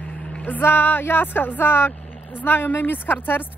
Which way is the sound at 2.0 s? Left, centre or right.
Left.